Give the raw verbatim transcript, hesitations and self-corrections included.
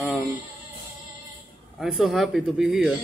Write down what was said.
Um, I'm so happy to be here.